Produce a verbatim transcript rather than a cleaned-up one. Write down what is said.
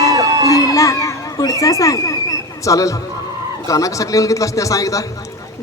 लिहिला, पुढचा सांग. चालेल. गाणं कसं लिहून घेतलास ते सांग एकदा.